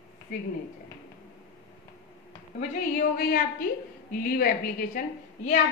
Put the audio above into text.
signature. तो बच्चों ये हो गई आपकी लीव एप्लीकेशन। ये आप।